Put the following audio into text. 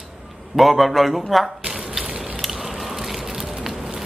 Bơ ba rơi xuất sắc.